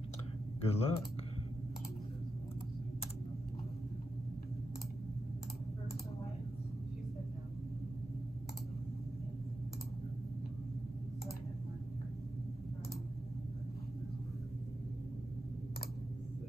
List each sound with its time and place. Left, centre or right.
0.7 s speech: left